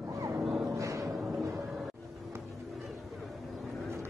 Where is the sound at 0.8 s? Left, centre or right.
Right.